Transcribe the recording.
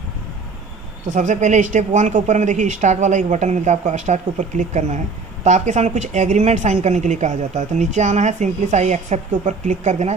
तो सबसे पहले स्टेप 1 के ऊपर में देखिए स्टार्ट वाला एक बटन मिलता है, आपको स्टार्ट के ऊपर क्लिक करना है। तो आपके सामने कुछ एग्रीमेंट साइन करने के लिए कहा जाता है। तो नीचे आना है, सिंपली से I accept के ऊपर क्लिक कर देना है।